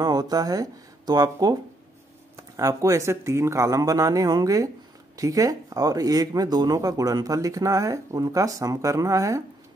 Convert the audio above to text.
होता है। तो आपको ऐसे 3 कॉलम बनाने होंगे, ठीक है, और एक में दोनों का गुणनफल लिखना है, उनका सम करना है।